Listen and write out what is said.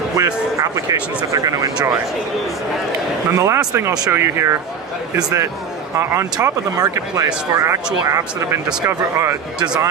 with applications that they're going to enjoy. And the last thing I'll show you here is that on top of the marketplace for actual apps that have been designed.